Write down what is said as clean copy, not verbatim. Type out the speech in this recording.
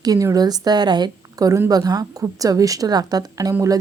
की नूडल्स तयार आहेत. करून बघा, खूप चविष्ट लागतात आणि मुलं.